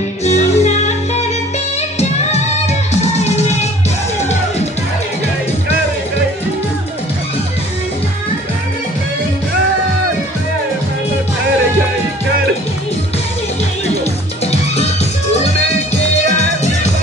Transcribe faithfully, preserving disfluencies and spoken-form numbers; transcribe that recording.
कर गई कर गई कर गई।